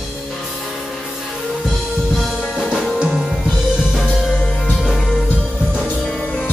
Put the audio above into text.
(no speech)